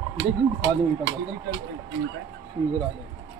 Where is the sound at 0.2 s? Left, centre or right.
Right.